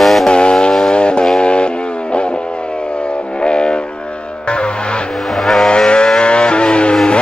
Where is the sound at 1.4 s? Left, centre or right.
Left.